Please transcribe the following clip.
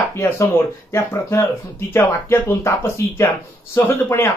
आपल्या समोर त्या तिच्या वाक्यातून तापसीच्या सहजपणे.